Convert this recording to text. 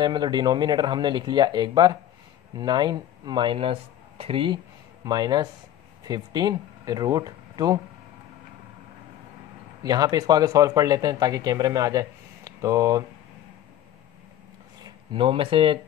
में तो डिनोमिनेटर हमने लिख लिया एक बार, 9 - 3 - 15 √2। यहाँ पे इसको आगे सॉल्व कर लेते हैं ताकि कैमरे में आ जाए। तो 9 में से